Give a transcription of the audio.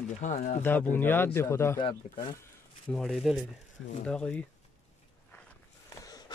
دا بنیاد دی، خو دا نړېدلی دی. دغه.